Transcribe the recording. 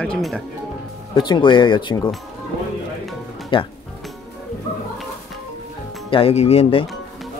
살찝니다. 여 친구예요, 여 친구. 야, 야, 여기 위인데.